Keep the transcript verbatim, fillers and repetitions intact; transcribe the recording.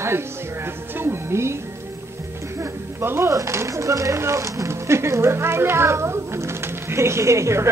Nice. It's too neat. But look, it's gonna end up. I know.